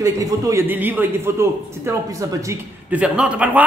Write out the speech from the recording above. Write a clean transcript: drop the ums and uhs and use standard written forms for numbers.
Avec les photos, il y a des livres avec des photos. C'est tellement plus sympathique de faire non, t'as pas le droit.